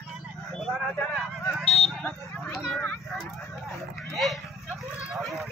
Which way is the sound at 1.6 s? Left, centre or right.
Centre.